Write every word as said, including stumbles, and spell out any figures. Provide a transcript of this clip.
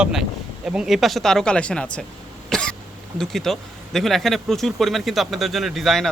নাই। এবং এই পাশে তো আরও কালেকশন আছে, দুঃখিত। দেখুন, এখানে প্রচুর পরিমাণ কিন্তু আপনাদের জন্য ডিজাইন।